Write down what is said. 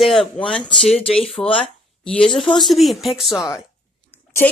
1, 2, 3, 4. You're supposed to be in Pixar. Take